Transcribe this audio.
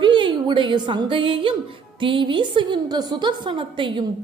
உடைய சங்கையையும் தீ வீசுகின்ற சுதர்சனத்தையும்.